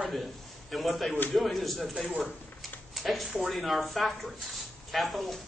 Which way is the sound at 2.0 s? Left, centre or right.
Right.